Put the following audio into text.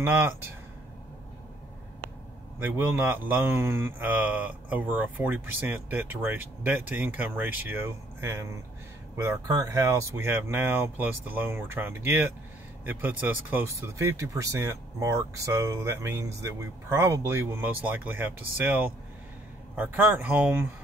They will not loan over a 40% debt to income ratio, and with our current house we have now plus the loan we're trying to get, it puts us close to the 50% mark. So that means that we probably will most likely have to sell our current home.